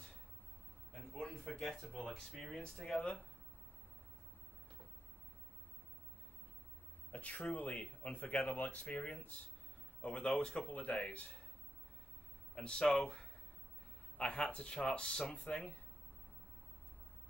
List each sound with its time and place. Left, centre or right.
0.9 s a sound: centre
1.9 s speech: centre
3.0 s speech: left
7.1 s a sound: left
7.4 s speech: left
10.0 s speech: centre
10.7 s speech: left
12.5 s speech: centre